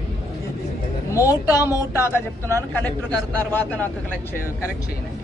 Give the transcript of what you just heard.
మోటాగా చెప్తున్నాను, కలెక్టర్ గారు తర్వాత నాకు కరెక్ట్ చేయనండి.